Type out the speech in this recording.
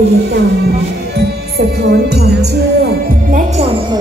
ยกรรม สะท้อนความเชื่อและความเคาร